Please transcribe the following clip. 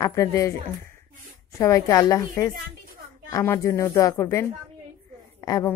আপনাদের সবাইকে আল্লাহ হাফেজ। আমার জন্য দোয়া করবেন এবং।